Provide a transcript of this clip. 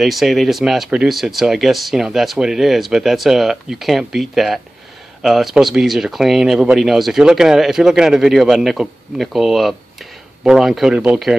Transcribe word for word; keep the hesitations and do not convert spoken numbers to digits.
They say they just mass produce it, so I guess, you know, that's what it is. But that's a, you can't beat that. Uh, it's supposed to be easier to clean. Everybody knows. If you're looking at if you're looking at a video about nickel nickel uh, boron coated bolt carrier.